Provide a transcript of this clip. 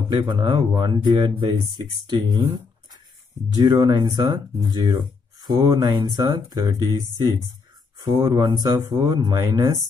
Apply பண்ணால் 1 divide by 16, 0 nines are 0, 4 nines are 36, 4 ones are 4 minus.